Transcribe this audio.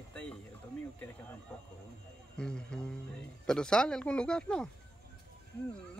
Está ahí, el domingo quiere que un poco. Sí. ¿Pero sale a algún lugar, no?